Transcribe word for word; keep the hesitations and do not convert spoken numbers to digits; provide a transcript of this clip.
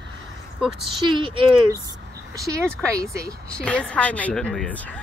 But she is, she is crazy. She is high maintenance. She certainly is.